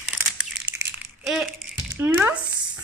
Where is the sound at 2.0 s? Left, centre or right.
Centre.